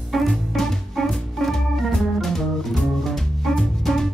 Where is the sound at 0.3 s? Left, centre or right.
Centre.